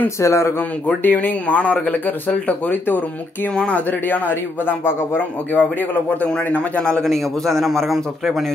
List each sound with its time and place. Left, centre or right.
0.2 s a man's voice: left
1.0 s speech: left
3.5 s speech: centre
4.1 s speech: left
5.6 s speech: left
6.8 s a man's voice: centre